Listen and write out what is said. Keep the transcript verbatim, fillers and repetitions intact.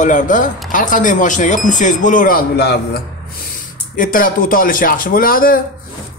Ularda har qanday mashinaga qo'ysangiz bo'laveradi bularni. Ertalabda o't olish yaxshi bo'ladi.